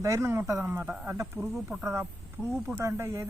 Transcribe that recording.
ధైర్యంగా ఉంటుంది అనమాట. అంటే పురుగు పుట్ట అంటే.